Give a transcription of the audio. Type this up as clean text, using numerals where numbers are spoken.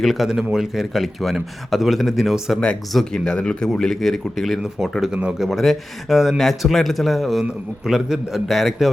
കുട്ടികൾക്ക് അതിന്റെ മുകളിൽ കയറി കളിക്കുവാനും അതുപോലെ തന്നെ ദിനോസറിന്റെ എഗ്സൊക്കെ ഉണ്ട്, അതിനൊക്കെ ഉള്ളിൽ കയറി കുട്ടികളിരുന്ന് ഫോട്ടോ എടുക്കുന്നതൊക്കെ വളരെ നാച്ചുറലായിട്ടുള്ള ചില പിള്ളേർക്ക് ഡയറക്റ്റ്.